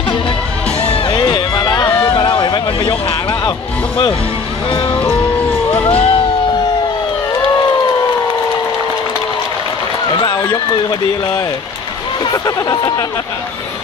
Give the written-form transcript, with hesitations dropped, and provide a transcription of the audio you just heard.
นี่มาแล้วขึ้นมาแล้วเห็นไหมมันมายกหางแล้วเอ้ายกมือ เห็นไหมเอายกมือพอดีเลย